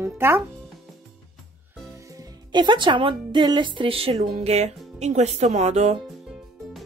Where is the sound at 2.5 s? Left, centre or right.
Right.